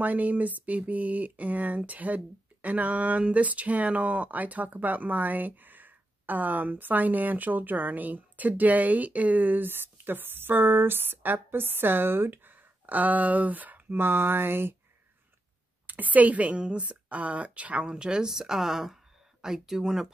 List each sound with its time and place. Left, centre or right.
0.0 s speech: right
13.9 s a sound: right
15.9 s a woman's voice: right
17.8 s speech: centre